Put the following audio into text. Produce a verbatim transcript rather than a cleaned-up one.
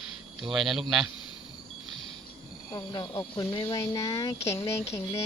ตัวไว้นะลูกนะ ออกดอกออกผลไวๆนะ แข็งแรงแข็งแรง